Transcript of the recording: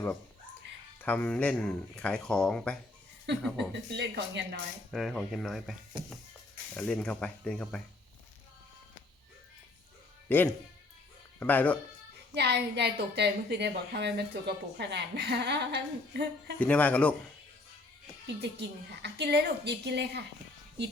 แบบ ทำเล่นขายของไปนะครับผม เล่นของเฮียน้อย เออของเคนน้อยไป เล่นเข้าไปเล่นเข้าไป เล่น บ๊ายบายลูก ยายตกใจเมื่อคืนยายบอกทำไมมันสกปรกขนาดนั้น ปินบ๊ายบายกับลูก กินจะกินค่ะอ่ะกินเลยลูกหยิบกินเลยค่ะหยิบ